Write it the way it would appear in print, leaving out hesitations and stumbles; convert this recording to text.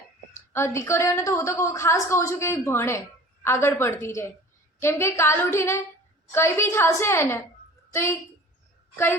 દીકરીઓને તો હું તો ખાસ કહું છું કે એ ભણે, આગળ પડતી રહે, કેમ કે કાલ ઉઠીને કંઈ બી થશે એને તો એ કંઈ.